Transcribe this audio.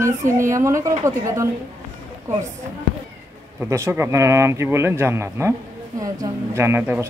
নিয়ে মনে করো প্রতিবেদন করছে। তো দর্শক, আপনার নাম কি বললেন? জান্নাত না? হ্যাঁ, জান্নাত। জান্নাতের বাসা।